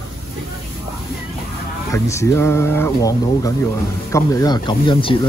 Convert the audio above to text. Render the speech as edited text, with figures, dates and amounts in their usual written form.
平時咧旺到好緊要啊！今日因為感恩節咧。